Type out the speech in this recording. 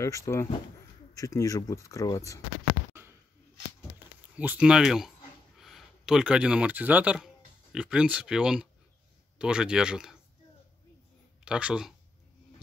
Так что чуть ниже будет открываться. Установил только один амортизатор, и в принципе он тоже держит. Так что.